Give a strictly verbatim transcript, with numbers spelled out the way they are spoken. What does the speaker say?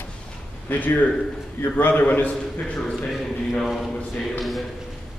Did your, your brother, when his picture was taken, do you know what state it was in?